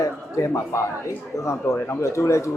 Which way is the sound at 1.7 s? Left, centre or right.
Left.